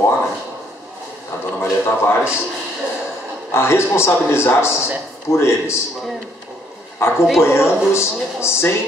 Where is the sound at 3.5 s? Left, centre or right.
Left.